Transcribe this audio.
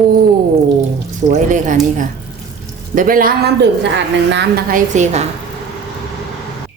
สวยเลยค่ะนี่ค่ะ เดี๋ยวไปล้างน้ำดื่มสะอาดหนึ่งน้ำนะคะ FC ค่ะ